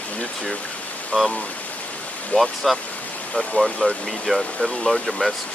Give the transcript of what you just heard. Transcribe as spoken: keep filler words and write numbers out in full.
YouTube. Um, WhatsApp, it won't load media. It'll load your messages.